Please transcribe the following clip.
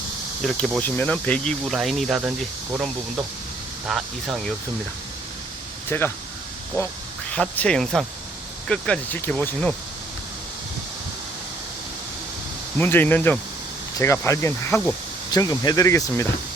이렇게 보시면은 배기구 라인이라든지 그런 부분도 다 이상이 없습니다. 제가 꼭 하체 영상 끝까지 지켜보신 후 문제 있는 점 제가 발견하고 점검해 드리겠습니다.